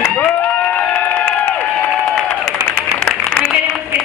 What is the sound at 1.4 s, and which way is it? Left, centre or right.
Crowd, left.